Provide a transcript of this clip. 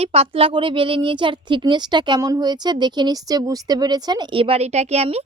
পাতলা করে বেলে নিয়েছি, আর থিকনেসটা কেমন হয়েছে দেখে নিশ্চয়ই বুঝতে পেরেছেন। এবার এটাকে আমি